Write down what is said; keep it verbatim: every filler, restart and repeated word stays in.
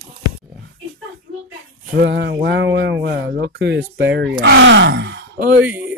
Wow, wow, wow, wow, look who is buried. Oi.